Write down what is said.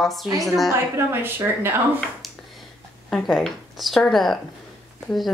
Using I need to wipe it on my shirt now. Okay, stir it up. Put it in.